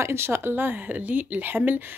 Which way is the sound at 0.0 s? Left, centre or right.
Right.